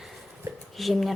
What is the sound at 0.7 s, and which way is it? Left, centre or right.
Speech, centre.